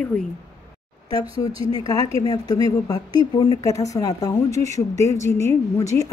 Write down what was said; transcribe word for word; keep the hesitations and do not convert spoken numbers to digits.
हुई। तब सूत जी ने कहा कि मैं अब तुम्हें वो भक्तिपूर्ण कथा सुनाता हूँ जो शुकदेव जी ने मुझे।